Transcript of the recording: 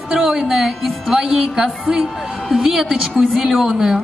Стройная из твоей косы веточку зеленую.